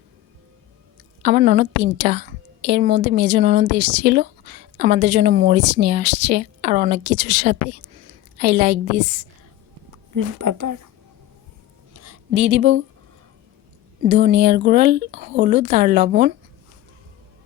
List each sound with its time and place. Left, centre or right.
1.2 s a woman's voice: centre
9.9 s speech: right
11.9 s a sound: right
14.0 s a woman's voice: centre